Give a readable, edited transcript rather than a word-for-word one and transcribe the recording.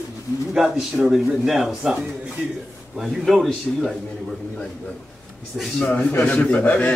You got this shit already written down or something. Yeah. Like, you know this shit. You like, man, they working me like, he said this shit. Nah, he got shit for everything.